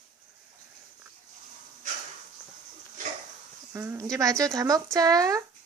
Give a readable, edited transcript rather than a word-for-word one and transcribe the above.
이제 마저 다 먹자.